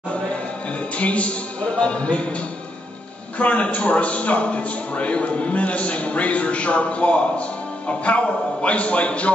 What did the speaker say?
And the taste of meat. Carnotaurus stalked its prey with menacing razor-sharp claws, a powerful vice-like jaw.